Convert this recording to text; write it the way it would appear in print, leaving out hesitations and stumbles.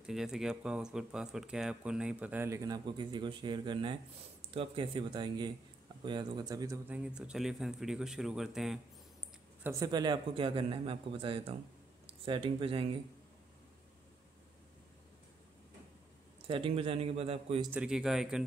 जैसे कि आपका हॉटस्पॉट पासवर्ड क्या है आपको नहीं पता है, लेकिन आपको किसी को शेयर करना है तो आप कैसे बताएंगे, आपको याद होगा तभी तो बताएंगे। तो चलिए फ्रेंड्स, वीडियो को शुरू करते हैं। सबसे पहले आपको क्या करना है मैं आपको बता देता हूँ। सेटिंग पे जाएंगे। सेटिंग पे जाने के बाद आपको इस तरीके का आइकन।